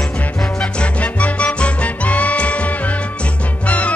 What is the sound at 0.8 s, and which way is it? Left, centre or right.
Music, left.